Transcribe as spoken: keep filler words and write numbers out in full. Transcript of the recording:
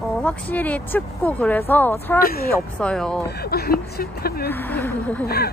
어, 확실히 춥고 그래서 사람이 없어요. 안 춥다면서.